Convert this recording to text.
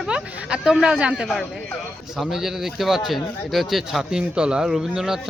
আর তোমরাও জানতে পারবে। সামনে যেটা দেখতে পাচ্ছেন এটা হচ্ছে ছাতিমতলা রবীন্দ্রনাথ।